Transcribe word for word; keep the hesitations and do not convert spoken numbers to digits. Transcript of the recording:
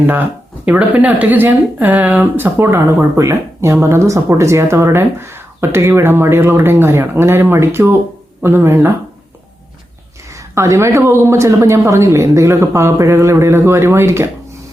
ഇവിടെ പിന്നെ ഒറ്റയ്ക്ക് ചെയ്യാൻ സപ്പോർട്ടാണ്, കുഴപ്പമില്ല. ഞാൻ പറഞ്ഞത് സപ്പോർട്ട് ചെയ്യാത്തവരുടെയും ഒറ്റയ്ക്ക് വിടാൻ മടിയുള്ളവരുടെയും കാര്യമാണ്. അങ്ങനെ ആരും മടിക്കുകയോ ഒന്നും വേണ്ട. ആദ്യമായിട്ട് പോകുമ്പോൾ ചിലപ്പോൾ ഞാൻ പറഞ്ഞില്ലേ, എന്തെങ്കിലുമൊക്കെ പാകപ്പിഴകൾ എവിടെയെങ്കിലുമൊക്കെ വരുമായിരിക്കാം.